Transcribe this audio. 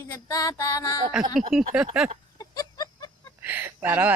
செத்தாத்தானா. பரவாயில்ல.